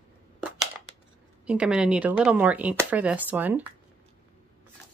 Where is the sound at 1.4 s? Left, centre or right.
Centre.